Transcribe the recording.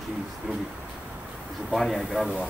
Iz drugih županija i gradova.